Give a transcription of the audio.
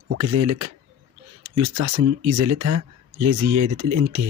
وكذلك يستحسن إزالتها لزيادة الإنتاج.